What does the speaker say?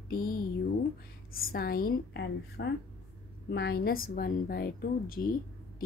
T u sine alpha minus 1/2 g.